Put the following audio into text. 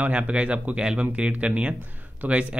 और यहाँ पे गाइस आपको एक एल्बम क्रिएट करनी है। तो गाइस।